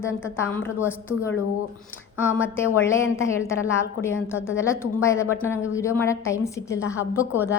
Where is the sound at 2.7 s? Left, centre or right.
Centre.